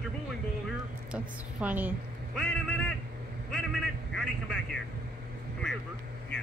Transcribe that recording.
Your bowling ball here. That's funny. Wait a minute! Wait a minute! Ernie, come back here. Come here. Yeah.